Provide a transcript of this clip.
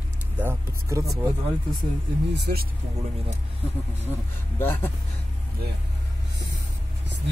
Да, подскръцва. Педалите са едни и същи по големина. Да. Не.